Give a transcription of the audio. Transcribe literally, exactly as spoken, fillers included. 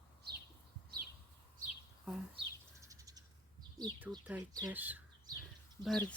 O. I tutaj też bardzo.